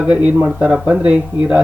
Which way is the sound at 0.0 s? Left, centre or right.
Centre.